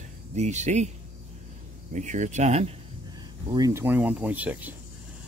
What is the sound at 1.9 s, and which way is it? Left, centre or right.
Speech, right.